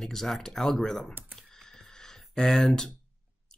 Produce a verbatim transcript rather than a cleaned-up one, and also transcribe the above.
Exact algorithm. And